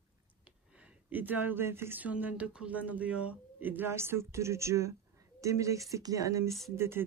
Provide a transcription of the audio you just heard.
İdrar yolu enfeksiyonlarında kullanılıyor. İdrar söktürücü, demir eksikliği anemisinde.